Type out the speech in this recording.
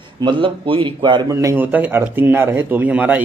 मतलब कोई रिक्वायरमेंट नहीं होता कि अर्थिंग ना रहे तो भी हमारा।